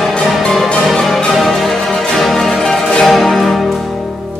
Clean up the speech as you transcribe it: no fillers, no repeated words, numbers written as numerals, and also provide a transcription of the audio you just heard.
(no speech)